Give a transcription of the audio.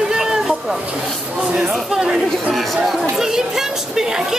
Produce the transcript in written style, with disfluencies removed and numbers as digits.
See, he pinched me. I can't.